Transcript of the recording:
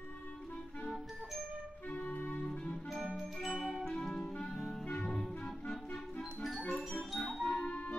(no speech)